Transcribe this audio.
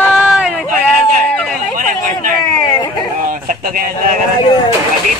May forever. Partner. Oh, sakto kaya na.